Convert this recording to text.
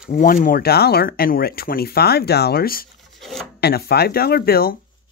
One more dollar and we're at $25. And a $5 bill.